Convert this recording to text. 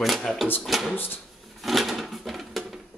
When you have this closed.